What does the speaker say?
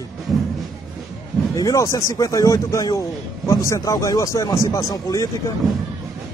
Em 1958 ganhou, quando o Central ganhou a sua emancipação política.